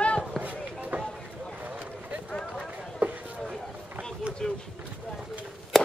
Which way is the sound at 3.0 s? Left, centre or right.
Right.